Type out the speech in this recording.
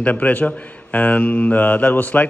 Temperature, and that was slightly.